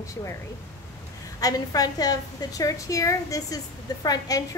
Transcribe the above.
Sanctuary. I'm in front of the church here. This is the front entrance.